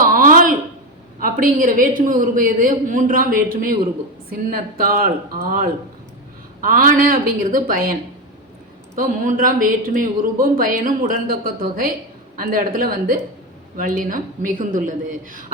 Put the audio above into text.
ஆள் அப்படிங்கிற வேற்றுமை உருபு எது? மூன்றாம் வேற்றுமை உருபு. சின்னத்தால் ஆள். ஆன அப்படிங்கிறது பயன். இப்போ மூன்றாம் வேற்றுமை உருபும் பயனும் உடன்தொக்க தொகை அந்த இடத்துல வந்து வல்லினம் மிகுந்துள்ளது.